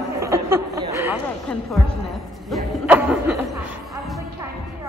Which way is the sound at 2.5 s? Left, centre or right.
Centre.